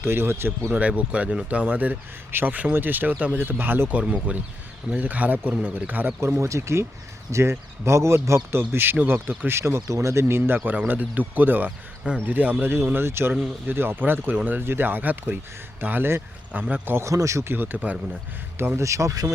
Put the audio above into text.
তৈরি হচ্ছে পুনরায় ভোগ করার জন্য। তো আমাদের সবসময় চেষ্টা করতে আমরা যাতে ভালো কর্ম করি, আমরা যাতে খারাপ কর্ম না করি। খারাপ কর্ম হচ্ছে কি, যে ভগবত ভক্ত, বিষ্ণু ভক্ত, কৃষ্ণ ভক্ত, ওনাদের নিন্দা করা, ওনাদের দুঃখ দেওয়া। হ্যাঁ, যদি আমরা ওনাদের চরণ যদি অপরাধ করি, ওনাদের যদি আঘাত করি, তাহলে আমরা কখনো সুখী হতে পারবো না। তো আমাদের সব সময়।